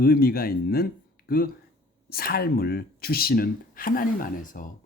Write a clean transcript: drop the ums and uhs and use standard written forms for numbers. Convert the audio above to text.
의미가 있는 그 삶을 주시는 하나님 안에서.